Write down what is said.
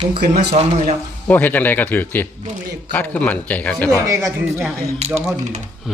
ผมขึ้นมาสองมื้อแล้ว โอ้เฮ็ดจังไดก็ถืกติ ลงเลข คัดคือมั่นใจครับแต่พ่อ ซื้อเองก็ถือแม่อันดวงเขาดีนะ